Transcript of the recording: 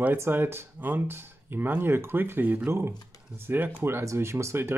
Whiteside und Immanuel Quickley, Blue. Sehr cool. Also ich muss direkt